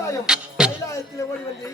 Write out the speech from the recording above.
கைலாயத்தில் ஓடி வந்து.